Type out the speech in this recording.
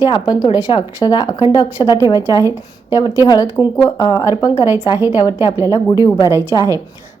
आपण थोड्याशा अक्षदा, अखंड अक्षदा ठेवायच्या आहेत. त्यावरती हळद कुंकू अर्पण करायचं आहे. त्यावरती आपल्याला गुढी उभारायची आहे.